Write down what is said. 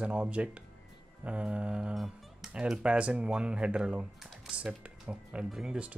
An object. I'll pass in one header alone. Accept. Oh, I'll bring this to